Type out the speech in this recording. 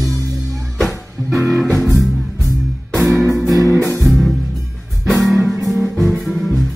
(no speech)